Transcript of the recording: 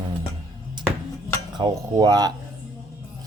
ข้าวคั่ว